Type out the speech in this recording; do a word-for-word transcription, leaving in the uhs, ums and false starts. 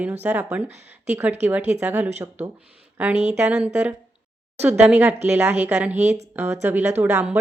नुसार आपण तिखट किंवा ठेचा घालू शकतो. आणि त्यानंतर सुद्धा मी घातलेला आहे, कारण हे चवीला थोडं आंबट.